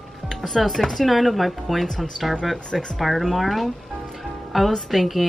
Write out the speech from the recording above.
So 69 of my points on Starbucks expire tomorrow. I was thinking